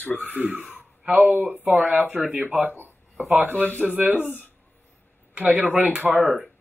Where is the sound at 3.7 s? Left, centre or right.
Right.